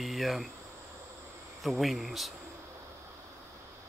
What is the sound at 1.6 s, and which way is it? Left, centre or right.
Speech, centre.